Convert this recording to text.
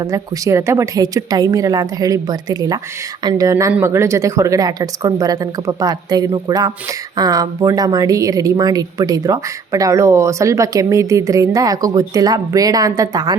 ಅಂದರೆ ಖುಷಿ ಇರುತ್ತೆ. ಬಟ್ ಹೆಚ್ಚು ಟೈಮ್ ಇರಲ್ಲ ಅಂತ ಹೇಳಿ ಬರ್ತಿರ್ಲಿಲ್ಲ. ಆ್ಯಂಡ್ ನನ್ನ ಮಗಳ ಜೊತೆಗೆ ಹೊರಗಡೆ ಆಟಾಡ್ಸ್ಕೊಂಡು ಬರೋ ತನಕ ಪಾಪ ಅತ್ತೆಗೂ ಕೂಡ ಬೋಂಡ ಮಾಡಿ ರೆಡಿ ಮಾಡಿ ಇಟ್ಬಿಟ್ಟಿದ್ರು. ಬಟ್ ಅವಳು ಸ್ವಲ್ಪ ಕೆಮ್ಮಿದ್ದಿದ್ದರಿಂದ ಯಾಕೋ ಗೊತ್ತಿಲ್ಲ, ಬೇಡ ಅಂತ ತಾನು.